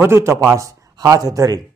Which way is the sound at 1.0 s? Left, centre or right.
Right.